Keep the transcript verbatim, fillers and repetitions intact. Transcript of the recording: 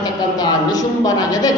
ಅಂತಕ್ಕಂಥ ನಿಶುಂಭನ ಎದೆಗೆ.